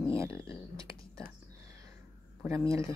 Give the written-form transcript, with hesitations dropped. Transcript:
Miel chiquitita, pura miel de